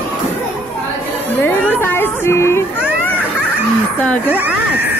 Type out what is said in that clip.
Very good, Saishi. Circle X.